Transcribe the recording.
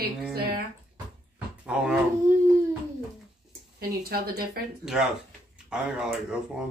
There. I don't know. Can you tell the difference? Yes. I think I like this one.